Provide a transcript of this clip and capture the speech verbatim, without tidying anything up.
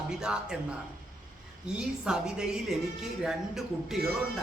സബിത എന്നാണ്. ഈ സബിതയിൽ എനിക്ക് രണ്ട് കുട്ടികളുണ്ട്.